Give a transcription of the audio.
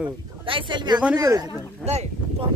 यो पनि पो रहेछ त।